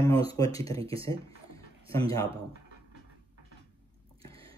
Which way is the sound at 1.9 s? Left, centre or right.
Centre.